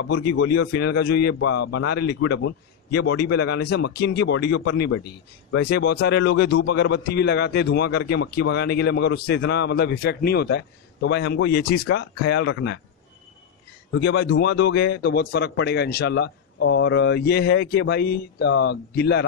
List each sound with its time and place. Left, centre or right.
0.4 s a man's voice: left
1.5 s speech: left
2.0 s a man's voice: left
3.0 s speech: left
3.3 s a man's voice: left
13.9 s a man's voice: left